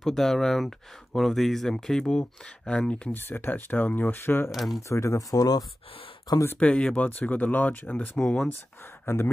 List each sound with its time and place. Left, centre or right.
0.0 s speech: centre
3.2 s speech: left
4.5 s speech: centre
4.8 s speech: left
6.3 s speech: left
6.6 s speech: centre
7.1 s speech: left
8.2 s speech: centre
9.0 s speech: left